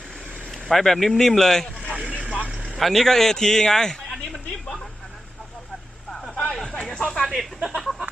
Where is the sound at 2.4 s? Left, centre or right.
Right.